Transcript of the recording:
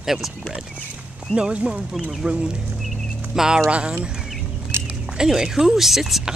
That was red. No, it's more of a maroon. Maron. Anyway, who sits